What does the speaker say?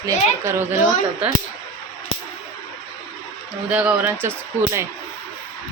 लेपरकर वगैरे होता. तर उद्या गौरांचं स्कूल आहे.